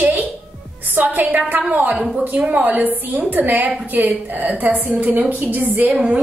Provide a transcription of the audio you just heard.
Só que ainda tá mole, um pouquinho mole, eu sinto, né? Porque até assim, não tem nem o que dizer muito.